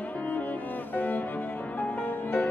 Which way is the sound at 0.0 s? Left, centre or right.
Left.